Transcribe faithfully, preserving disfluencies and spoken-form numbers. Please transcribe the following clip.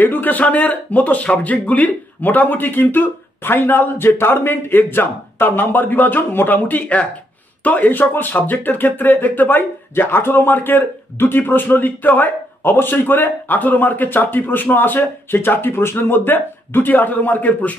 এডুকেশনের মতো সাবজেক্টগুলির মোটামুটি কিন্তু ফাইনাল যে term and exam তার নাম্বার বিভাজন মোটামুটি এক। তো এই সকল সাবজেক্টের ক্ষেত্রে দেখতে পাই যে আঠেরো মার্কের দুটি প্রশ্ন লিখতে হয়, অবশ্যই করে আঠেরো মার্কের চারটি প্রশ্ন আসে, সেই চারটি প্রশ্নের মধ্যে দুটি আঠেরো মার্কের প্রশ্ন।